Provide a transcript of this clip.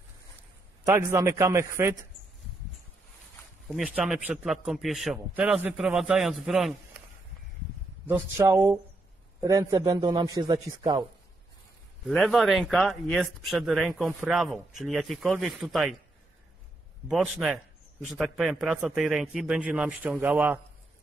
Tak zamykamy chwyt, umieszczamy przed klatką piersiową. Teraz wyprowadzając broń do strzału, ręce będą nam się zaciskały. Lewa ręka jest przed ręką prawą, czyli jakiekolwiek tutaj boczne, że tak powiem, praca tej ręki będzie nam ściągała.